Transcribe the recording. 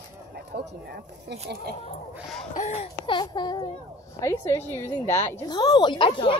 My Pokemap. Are you serious? You're using that? No, I can't.